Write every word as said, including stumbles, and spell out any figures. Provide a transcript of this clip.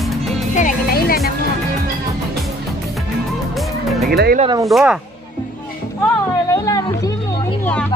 Sir, nagila-ila na mo. Nagila-ila na mong duha. Oh, ila-ila ni Jimmy niya.